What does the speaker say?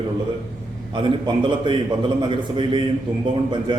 ഉള്ളത്. അതിന് പന്തളം നഗരസഭയിലെയും തുമ്പമൺ പഞ്ചായത്ത്.